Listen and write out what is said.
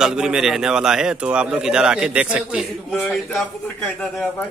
उदालगुड़ी में रहने वाला है, तो आप लोग इधर आके देख सकती है।